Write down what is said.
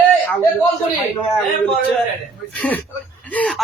আগুন জ্বলছে, আগুন জ্বলছে।